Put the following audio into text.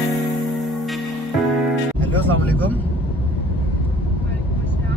Hello अस्सलाम वालेकुम।